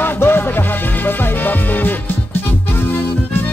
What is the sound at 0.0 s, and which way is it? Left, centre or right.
Music, left.